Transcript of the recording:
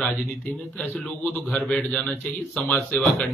राजनीति में, तो ऐसे लोगों को तो घर बैठ जाना चाहिए, समाज सेवा करनी।